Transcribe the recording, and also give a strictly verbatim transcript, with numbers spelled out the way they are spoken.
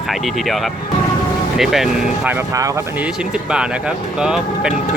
ขายดีทีเดียวครับ อันนี้เป็นพายมะพร้าวครับ อันนี้ชิ้น สิบ บาทนะครับ ก็เป็น